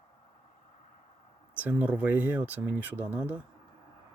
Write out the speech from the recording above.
Це Норвегія, оце мені сюди треба.